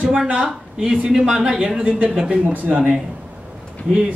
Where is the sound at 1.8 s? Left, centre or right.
Right.